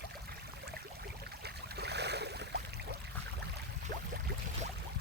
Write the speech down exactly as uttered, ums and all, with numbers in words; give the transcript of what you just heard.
(no speech)